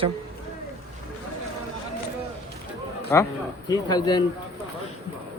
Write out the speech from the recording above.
Huh? 3000.